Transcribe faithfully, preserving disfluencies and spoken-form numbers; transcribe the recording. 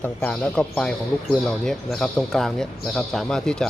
ต่างๆ แล้วก็ปลายของลูกปืนเหล่านี้นะครับ ตรงกลางเนี้ยนะครับ สามารถที่จะ